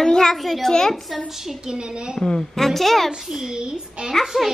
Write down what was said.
We have some chips. Some chicken in it. And chips. Cheese and chips.